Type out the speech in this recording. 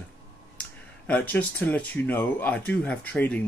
Just to let you know, I do have trading